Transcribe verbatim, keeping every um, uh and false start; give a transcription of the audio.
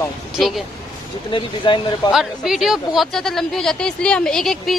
ठीक है, जितने भी डिजाइन मेरे पास होंगे सब सेंड और वीडियो बहुत कर सकते हैं। ज्यादा लंबी हो जाती है, इसलिए हम एक एक पीस।